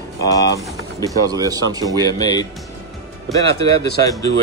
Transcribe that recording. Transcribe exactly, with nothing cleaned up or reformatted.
um, because of the assumption we had made. But then after that, I decided to do